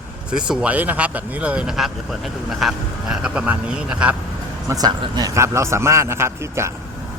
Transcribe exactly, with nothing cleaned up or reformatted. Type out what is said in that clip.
สวยๆนะครับ แบบนี้เลยนะครับ เดี๋ยวเปิดให้ดูนะครับอ่าก็ประมาณนี้นะครับ มันสาเนี่ยครับเราสามารถนะครับที่จะ